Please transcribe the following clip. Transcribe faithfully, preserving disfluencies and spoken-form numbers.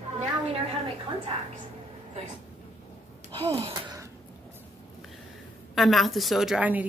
Now we know how to make contact. Thanks. Oh. My mouth is so dry, I need to